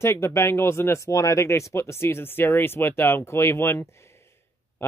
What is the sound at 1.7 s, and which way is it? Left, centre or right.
Speech, left.